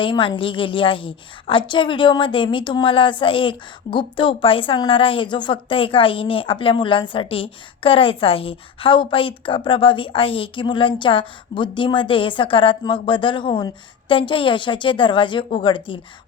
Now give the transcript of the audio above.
मानली गेली आहे. आजच्या व्हिडिओमध्ये मी तुम्हाला असा एक गुप्त उपाय सांगणार आहे जो फक्त एका आईने आपल्या मुलांसाठी करायचा आहे. हा उपाय इतका प्रभावी आहे की मुलांच्या बुद्धीमध्ये सकारात्मक बदल होऊन त्यांच्या यशाचे दरवाजे उघडतील.